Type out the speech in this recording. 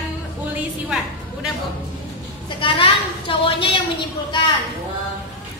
Uli Siwa. Udah, Bu. Sekarang cowoknya yang menyimpulkan.